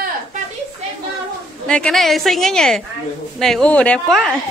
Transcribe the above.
Này cái này xinh ấy nhỉ. Này ô đẹp quá.